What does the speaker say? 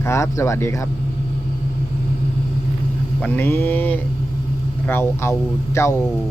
ครับ สวัสดีครับ วันนี้ เราเอาเจ้า